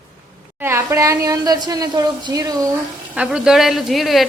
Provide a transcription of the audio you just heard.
આપણે આની અંદર છે ને થોડુંક જીરું, આપણું દળેલું જીરું.